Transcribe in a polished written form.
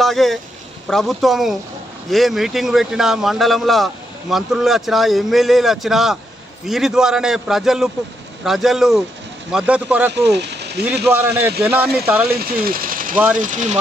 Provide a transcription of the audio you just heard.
అలాగే ప్రభుత్వము ఏ మీటింగ్ పెట్టినా, మండలంలో మంత్రులు వచ్చినా, ఎమ్మెల్యేలు వచ్చినా వీరి ద్వారానే ప్రజలు మద్దతు కొరకు వీరి ద్వారానే జనాన్ని తరలించి వారికి.